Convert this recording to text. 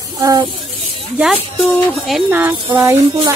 Jatuh enak, lain pula.